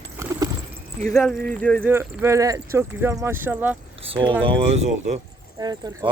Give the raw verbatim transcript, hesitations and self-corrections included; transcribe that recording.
Güzel bir videoydu. Böyle çok güzel maşallah. Kısa oldu ama öz oldu. Evet arkadaşlar.